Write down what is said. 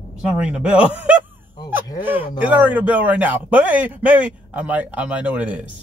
It's not ringing the bell. Oh, hell no. It's not ringing the bell right now. But maybe I might know what it is.